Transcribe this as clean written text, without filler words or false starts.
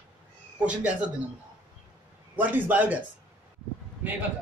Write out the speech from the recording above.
Question का answer देना। What is biogas? नहीं पता।